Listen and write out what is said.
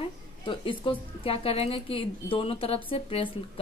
तो इसको क्या करेंगे कि दोनों तरफ से प्रेस।